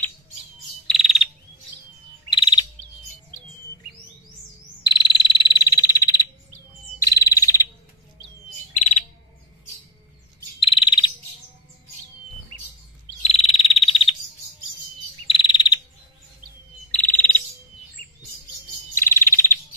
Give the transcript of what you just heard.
(no speech)